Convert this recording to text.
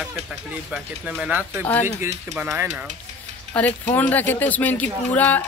तकलीफ बा, कितने मेहनत से गिरिज गिरिज के बनाए ना। और एक फोन रखे थे, उसमें इनकी पूरा।